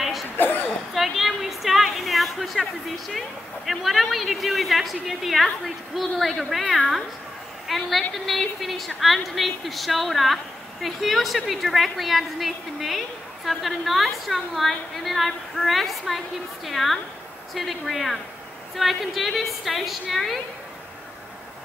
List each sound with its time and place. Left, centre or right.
0.4 s cough: left
0.9 s a sound: centre
3.8 s a woman's voice: centre
7.6 s a woman's voice: centre